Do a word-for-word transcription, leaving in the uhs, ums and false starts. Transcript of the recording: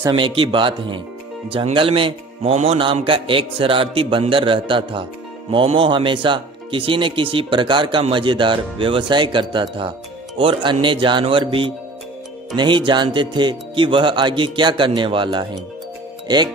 समय की बात है, जंगल में मोमो नाम का एक शरारती बंदर रहता था। मोमो हमेशा किसी न किसी प्रकार का मज़ेदार व्यवसाय करता था और अन्य जानवर भी नहीं जानते थे कि वह आगे क्या करने वाला है। एक।